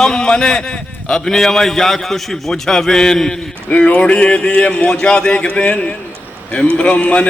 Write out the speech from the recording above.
মানে আপনি আমায় যা খুশি বোঝাবেন, লড়িয়ে দিয়ে মজা দেখবেন। হেমব্রম মানে।